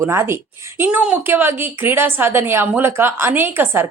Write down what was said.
ಬುನಾದಿ. ಇನ್ನು ಮುಖ್ಯವಾಗಿ ಕ್ರೀಡಾ ಸಾಧನೆಯ ಮೂಲಕ ಅನೇಕ.